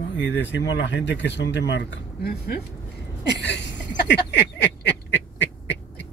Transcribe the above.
Y decimos a la gente que son de marca.